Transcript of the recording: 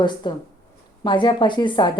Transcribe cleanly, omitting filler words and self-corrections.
गृहस्थ. माझ्यापाशी साधन.